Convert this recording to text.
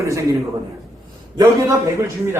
생기는 거거든요. 여기에다 100을 줍니다.